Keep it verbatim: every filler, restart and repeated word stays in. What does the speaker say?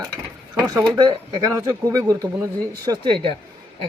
সমস্যা বলতে এখানে হচ্ছে খুবই গুরুত্বপূর্ণ জিনিস হচ্ছে এটা।